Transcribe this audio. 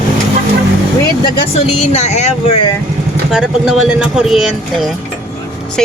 With the gasolina ever. Para pag nawalan ng kuryente.